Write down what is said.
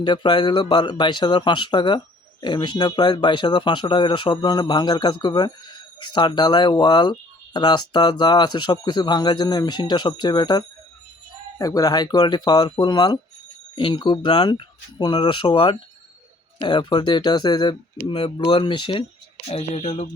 এটার প্রাইস হলো 22,500 টাকা। এই মেশিনের প্রাইস 22,500 টাকা। এটা সব ধরনের ভাঙ্গার কাজ করবে, ছাদ ঢালাই, ওয়াল, রাস্তা যা আছে সব কিছু ভাঙ্গার জন্য এই মেশিনটা সবচেয়ে বেটার। একবারে high quality powerful মাল, ইনকু ব্র্যান্ড, 1500 ওয়াট। এরপর দিয়ে এটা আছে যে ব্লোয়ার মেশিন, এই যে এটা হলো।